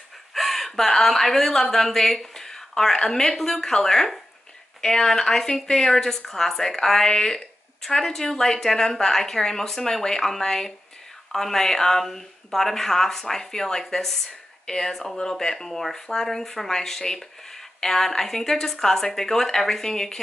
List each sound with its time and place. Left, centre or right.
0.3 s speech: centre